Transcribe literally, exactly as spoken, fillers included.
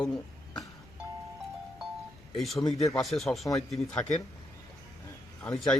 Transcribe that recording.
এই শ্রমিকদের পাশে সবসময় তিনি থাকেন। আমি চাই।